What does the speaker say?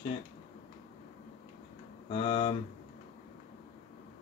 Shit.